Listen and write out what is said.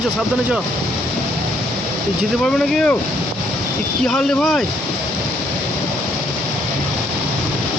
সাবধানে চ। যেতে পারবে না কেউ। কী হাল রে ভাই।